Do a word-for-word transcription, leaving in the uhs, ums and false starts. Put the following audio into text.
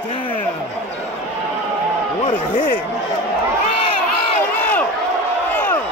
Damn. What a hit. Oh, oh, oh.